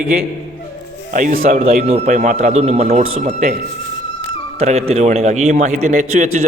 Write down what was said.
5500 ರೂಪಾಯಿ ಮಾತ್ರ. ಅದು ನಿಮ್ಮ ನೋಟ್ಸು ಮತ್ತು ತರಗತಿ ನಿರ್ವಹಣೆಗಾಗಿ. ಈ ಮಾಹಿತಿಯನ್ನು ಹೆಚ್ಚು ಹೆಚ್ಚು.